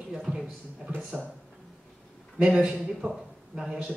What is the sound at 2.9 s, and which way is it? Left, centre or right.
A man's voice, centre.